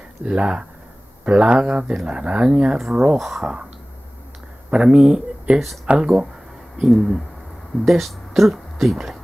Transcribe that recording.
La plaga de la araña roja. Para mí es algo indestructible.